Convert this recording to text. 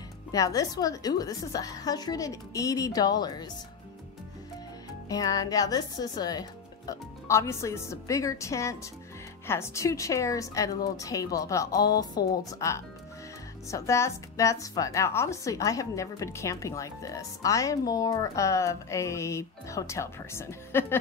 Now this one, ooh, this is $180. And now this is obviously this is a bigger tent, has two chairs and a little table, but it all folds up. So that's fun. Now, honestly, I have never been camping like this. I am more of a hotel person.